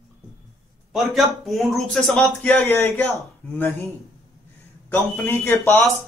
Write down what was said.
पर क्या पूर्ण रूप से समाप्त किया गया है क्या? नहीं। कंपनी के पास